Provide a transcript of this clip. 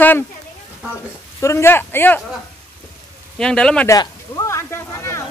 San. Turun nggak? Ayo. Yang dalam ada. Oh, ada sana.